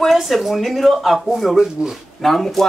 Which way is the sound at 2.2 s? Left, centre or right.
Centre.